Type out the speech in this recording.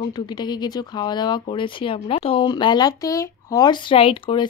টুকিটাকি কিছু খাওয়া দাওয়া করেছি আমরা। তো মেলাতে হর্স রাইড করেছি।